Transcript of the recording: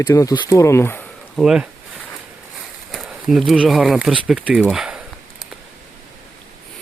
Йти на ту сторону, але не дуже гарна перспектива.